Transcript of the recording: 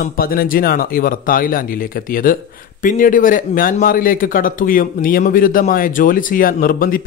15-നാണ് ഇവർ തായ്ലാന്റിലേക്ക് എത്തിയത്. പിന്നീട് ഇവരെ മ്യാൻമാറിലേക്ക് കടത്തുകയും നിയമവിരുദ്ധമായ ജോലി ചെയ്യാൻ.